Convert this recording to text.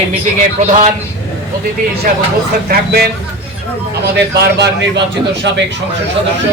এই মিটিংয়ে প্রধান অতিথি হিসাবে উপস্থিত থাকবেন আমাদের বারবার নির্বাচিত সাবেক সংসদ সদস্য।